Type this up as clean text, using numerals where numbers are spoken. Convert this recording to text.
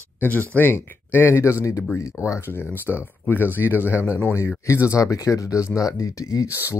and just think. And he doesn't need to breathe or oxygen and stuff because he doesn't have nothing on here. He's the type of kid that does not need to eat, sleep.